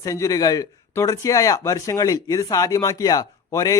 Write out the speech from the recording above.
സെഞ്ചുറികൾ. തുടർച്ചയായ വർഷങ്ങളിൽ ഇത് സാധ്യമാക്കിയ ഒരേ.